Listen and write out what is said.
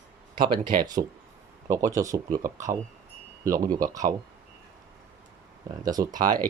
ถ้าเป็นแขกสุข เราก็จะสุขอยู่กับเขา หลงอยู่กับเขา แต่สุดท้ายไอ้